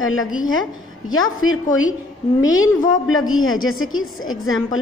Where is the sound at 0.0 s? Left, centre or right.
Left.